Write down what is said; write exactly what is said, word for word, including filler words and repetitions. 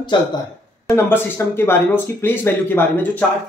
चलता है। Number system के बारे में, उसकी प्लेस वैल्यू के बारे में जो चार्ट।